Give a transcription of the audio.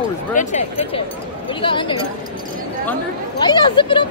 Bro. Good check, good check. What do you got under? Under? Why you got to zip it up?